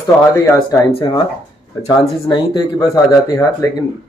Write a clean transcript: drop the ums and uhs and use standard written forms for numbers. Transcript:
तो आ गई आज टाइम से हाथ, चांसेस नहीं थे कि बस आ जाती हाथ, लेकिन।